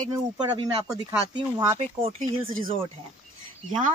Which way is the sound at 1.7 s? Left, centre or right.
Right.